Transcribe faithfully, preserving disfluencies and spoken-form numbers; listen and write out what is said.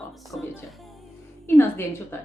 Kobiecie. I na zdjęciu też.